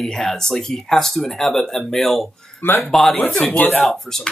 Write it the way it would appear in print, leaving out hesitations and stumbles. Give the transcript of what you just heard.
He has. Like, he has to inhabit a male body to get out for some